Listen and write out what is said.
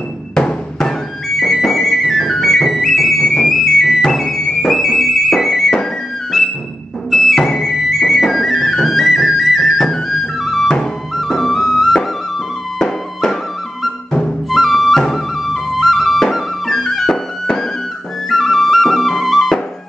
(no speech)